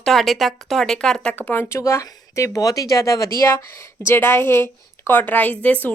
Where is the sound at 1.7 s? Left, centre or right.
Left.